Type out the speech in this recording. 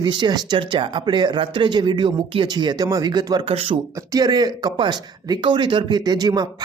વિશેષ ચર્ચા આપણે રાત્રે જે વિડીયો મૂકીએ છીએ તેમાં વિગતવાર કરશું. અત્યારે કપાસ રિકવરી તરફી તેજીમાં.